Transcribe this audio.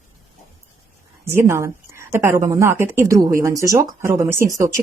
З'єднали. Тепер робимо накид і в другий ланцюжок робимо 7 стовпчиків.